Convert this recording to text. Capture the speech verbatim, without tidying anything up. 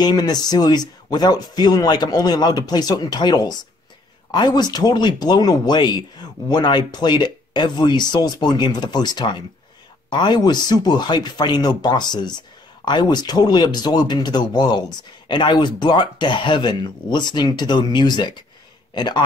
Game in this series without feeling like I'm only allowed to play certain titles. I was totally blown away when I played every Soulsborne game for the first time. I was super hyped fighting their bosses. I was totally absorbed into their worlds, and I was brought to heaven listening to their music. And I